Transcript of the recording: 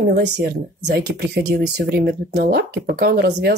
Милосердно. Зайке приходилось все время дуть на лапки, пока он развязывал.